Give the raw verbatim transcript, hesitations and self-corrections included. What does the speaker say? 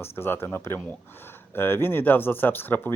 Сказати напряму. Е, Він йде в зацеп з храпові.